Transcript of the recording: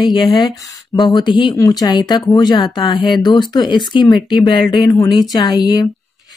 यह बहुत ही ऊंचाई तक हो जाता है। दोस्तों, इसकी मिट्टी वेल ड्रेन होनी चाहिए।